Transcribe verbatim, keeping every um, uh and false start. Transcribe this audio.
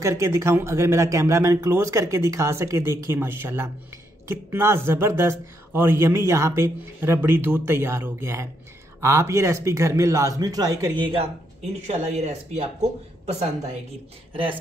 करके दिखाऊं, अगर मेरा कैमरामैन क्लोज करके दिखा सके, देखिए माशाल्लाह कितना ज़बरदस्त और यमी यहाँ पे रबड़ी दूध तैयार हो गया है। आप ये रेसिपी घर में लाजमी ट्राई करिएगा, इंशाल्लाह ये रेसिपी आपको पसंद आएगी। रेसिपी।